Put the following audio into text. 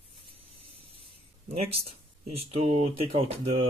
Next is to take out the